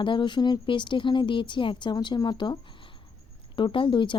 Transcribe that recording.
আদা রসুনের পেস্ট এখানে দিয়েছি 1 চামচের মতো। টোটাল 2